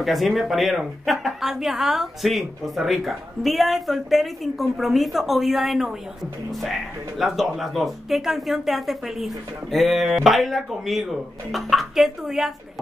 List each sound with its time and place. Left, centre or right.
0.0 s speech: centre